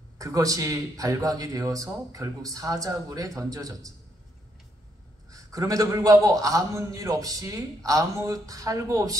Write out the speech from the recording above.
그것이 발각이 되어서 결국 사자굴에 던져졌죠. 그럼에도 불구하고 아무 일 없이, 아무 탈고 없이.